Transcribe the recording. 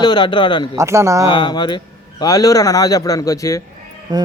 ఎవరు అడ్డు రావడానికి? అట్లానా? మరి వాళ్ళు ఎవరన్నా నా చెప్పడానికి వచ్చి?